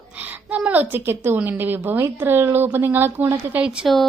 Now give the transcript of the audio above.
നമ്മൾ ഉച്ചയ്ക്കത്തെ ഊണിന്റെ വിഭവം ഇത്രയേ ഉള്ളൂ. അപ്പോൾ നിങ്ങളൊക്കെ ഊണൊക്കെ കഴിച്ചോ?